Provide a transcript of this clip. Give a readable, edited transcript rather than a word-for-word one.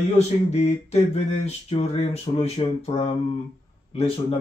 Using the Thevenin's theorem solution from lesson